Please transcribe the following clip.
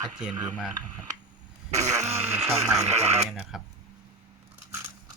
ชัดเจนดีมากนะครับ มีช่องไมค์ตรงนี้นะครับ